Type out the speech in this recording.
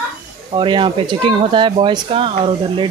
और यहाँ पे चेकिंग होता है बॉयज़ का और उधर लेडीज।